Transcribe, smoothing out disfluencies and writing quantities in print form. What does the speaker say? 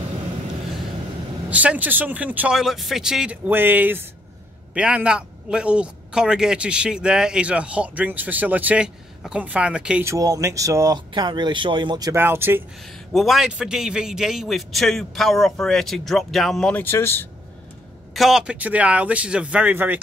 Centre sunken toilet fitted with, behind that little corrugated sheet there is a hot drinks facility. I couldn't find the key to open it, so can't really show you much about it. We're wired for DVD with two power operated drop down monitors. Carpet to the aisle. This is a very, very